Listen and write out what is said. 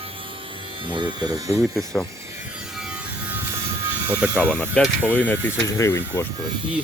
Можете роздивитися. Отака вона, 5,5 тисяч гривень коштує. І